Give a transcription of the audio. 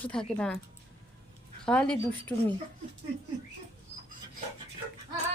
থাকে না, খালি দুষ্টুমি।